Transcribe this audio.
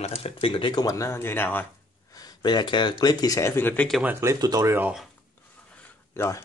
Là cái finger trick của mình nó như thế nào thôi. Bây giờ cái clip chia sẻ finger trick chứ không phải là clip tutorial. Rồi.